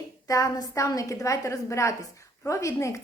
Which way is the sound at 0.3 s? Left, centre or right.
Left.